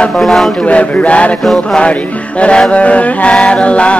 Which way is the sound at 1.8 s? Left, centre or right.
Left.